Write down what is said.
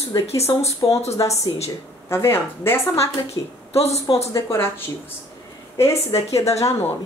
Isso daqui são os pontos da Singer, tá vendo? Dessa máquina aqui, todos os pontos decorativos. Esse daqui é da Janome.